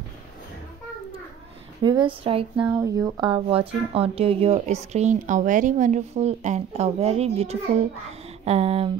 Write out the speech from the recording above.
Viewers, right now you are watching onto your screen a very wonderful and a very beautiful